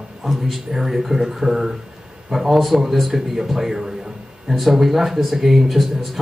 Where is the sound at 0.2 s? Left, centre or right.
Centre.